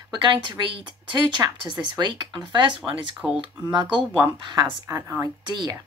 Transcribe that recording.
We're going to read two chapters this week, and the first one is called Mugglewump Has an Idea.